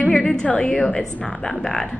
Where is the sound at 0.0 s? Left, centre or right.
Centre.